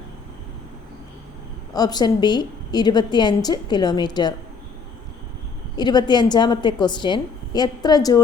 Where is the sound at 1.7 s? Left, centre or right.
Centre.